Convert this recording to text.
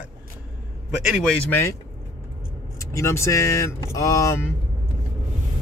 But anyways, man, you know what I'm saying?